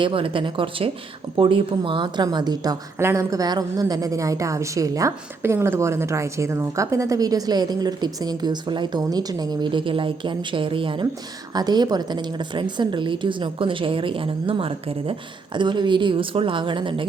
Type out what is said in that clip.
അതേപോലെ തന്നെ കുറച്ച് പൊടിയുപ്പ് മാത്രം മതി കേട്ടോ. അല്ലാണ്ട് നമുക്ക് വേറെ ഒന്നും തന്നെ ഇതിനായിട്ട് ആവശ്യമില്ല. അപ്പോൾ ഞങ്ങളതുപോലെ ഒന്ന് ട്രൈ ചെയ്ത് നോക്കാം. അപ്പോൾ ഇന്നത്തെ വീഡിയോസിൽ ഏതെങ്കിലും ഒരു ടിപ്സ് നിങ്ങൾക്ക് യൂസ്ഫുള്ളായി തോന്നിയിട്ടുണ്ടെങ്കിൽ വീഡിയോയ്ക്ക് ലൈക്ക് ചെയ്യാനും ഷെയർ ചെയ്യാനും അതേപോലെ തന്നെ നിങ്ങളുടെ ഫ്രണ്ട്സ് ആൻഡ് റിലേറ്റീവ്സിനൊക്കെ ഒന്ന് ഷെയർ ചെയ്യാനൊന്നും മറക്കരുത്. അതുപോലെ വീഡിയോ യൂസ്ഫുൾ ആകണമെന്നുണ്ടെങ്കിൽ.